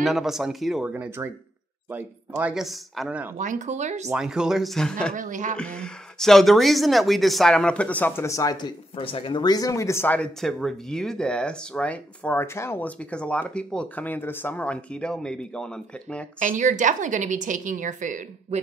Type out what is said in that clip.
None of us on keto are going to drink, like, well, I guess, I don't know. Wine coolers? Wine coolers? Not really happening. So the reason that we decided, I'm going to put this off to the side for a second. The reason we decided to review this, right, for our channel was because a lot of people coming into the summer on keto, maybe going on picnics. And you're definitely going to be taking your food with